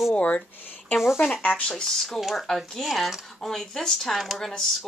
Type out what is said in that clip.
Scored, and we're going to actually score again, only this time we're going to score.